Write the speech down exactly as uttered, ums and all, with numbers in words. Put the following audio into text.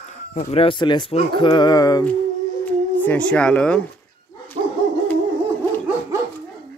Vreau să le spun că se înșeală.